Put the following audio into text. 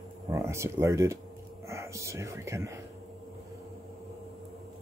Right, that's it loaded. Let's see if we can.